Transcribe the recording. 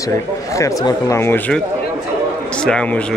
خير تبارك الله موجود، السلعة موجودة.